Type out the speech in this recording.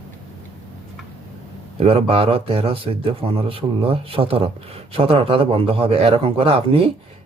11, 12, 13, 14, 15, 16, 17, 17টাতে বন্ধ হবে। এরকম করে আপনি।